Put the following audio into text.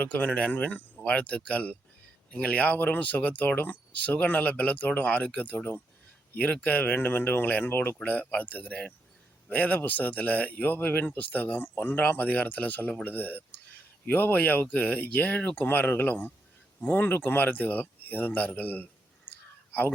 என்னுடைய அன்பின் வாழ்த்துக்கள். நீங்கள் யாவரும் சுகத்தோடும் சுகநல பலத்தோடும் ஆரோக்கியத்தோடும் இருக்க வேண்டும் என்று உங்களை அன்போடு கூட வாழ்த்துகிறேன். வேத புஸ்தகத்தில் யோபுவின் புஸ்தகம் 1ஆம் அதிகாரத்தில் சொல்லப்படுது, யோபு ஐயாவுக்கு 7 குமாரர்களும் 3 குமாரத்திகளும் இருந்தார்கள். அவங்க.